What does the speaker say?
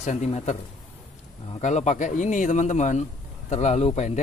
cm. Nah, kalau pakai ini teman-teman terlalu pendek.